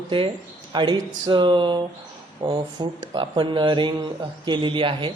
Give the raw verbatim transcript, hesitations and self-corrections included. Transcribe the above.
ते अडीच फूट आपण रिंग केलेली आहे.